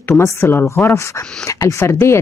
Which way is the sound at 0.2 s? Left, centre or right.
Left.